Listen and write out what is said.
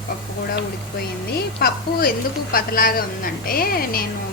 పప్పు కూడా ఉడికిపోయింది. పప్పు ఎందుకు పతలాగా ఉందంటే నేను